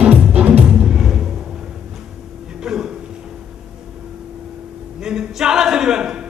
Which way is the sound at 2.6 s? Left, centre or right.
Centre.